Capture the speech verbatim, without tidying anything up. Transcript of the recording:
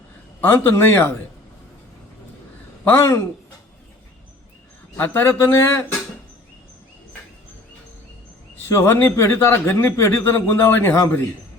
અંત નહીં આવે. પણ અત્યારે તને શહેરની પેઢી, તારા ઘરની પેઢી તને ગુંદાળાની સાંભળી.